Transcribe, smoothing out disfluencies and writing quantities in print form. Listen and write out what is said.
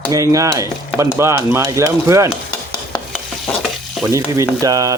ง่ายๆบ้านๆมาอีกแล้วเพื่อน วันนี้พี่บินจะ